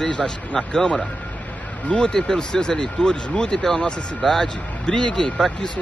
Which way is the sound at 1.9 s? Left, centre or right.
Left.